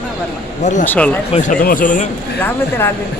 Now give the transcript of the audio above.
வரலாம். இன்ஷா அல்லாஹ். கொஞ்சம் சத்தமாக சொல்லுங்கள். ராமத்தில் ஆலமீன்.